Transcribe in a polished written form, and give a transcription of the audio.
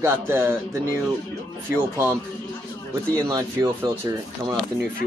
Got the new fuel pump with the inline fuel filter coming off the new fuel.